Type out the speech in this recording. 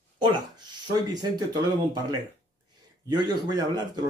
Hola, soy Vicente Toledo Momparler y hoy os voy a hablar de los